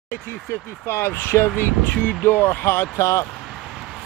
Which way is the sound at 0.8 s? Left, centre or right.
Left.